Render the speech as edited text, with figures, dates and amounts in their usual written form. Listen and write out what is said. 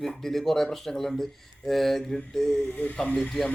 ഗ്രിഡിൽ കുറേ പ്രശ്നങ്ങളുണ്ട്. ഗ്രിഡ് കംപ്ലീറ്റ് ചെയ്യാൻ.